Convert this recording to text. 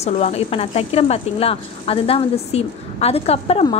சொல்லுவாங்க. இப்போ நான் தைக்கிறேன் பார்த்தீங்களா, அதுதான் வந்து சீம். அதுக்கப்புறமா